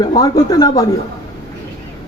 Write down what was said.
ব্যবহার করতে না পারি।